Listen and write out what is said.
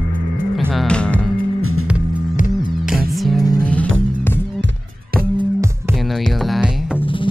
What's your name? You know you lie.